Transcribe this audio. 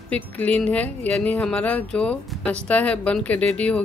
भी क्लीन है, यानी हमारा जो नाश्ता है बन के रेडी हो।